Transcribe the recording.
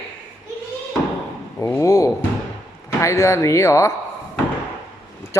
โอ้ พายเรือหนีเหรอ?